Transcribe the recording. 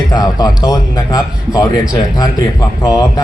กล่าวตอนต้นนะครับ ขอเรียนเชิญท่านเตรียมความพร้อม